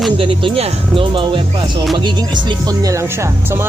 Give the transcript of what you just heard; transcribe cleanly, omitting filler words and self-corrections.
Yung ganito niya, no, mawer pa. So magiging slip-on niya lang siya. So mga